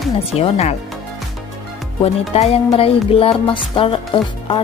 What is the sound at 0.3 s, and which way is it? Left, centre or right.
Music, centre.